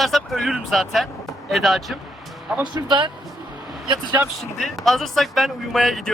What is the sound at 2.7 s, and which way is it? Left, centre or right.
Speech, right.